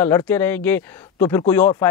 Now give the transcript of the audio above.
लड़ते रहेंगे तो फिर कोई और।